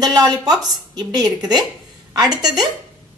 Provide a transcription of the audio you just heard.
இந்த லாலிபாப்ஸ் இப்படி இருக்குது. அடுத்தது.